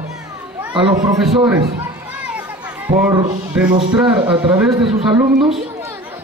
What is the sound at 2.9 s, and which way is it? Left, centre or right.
A woman's voice, centre.